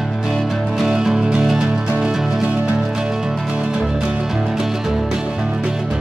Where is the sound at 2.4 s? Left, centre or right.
Right.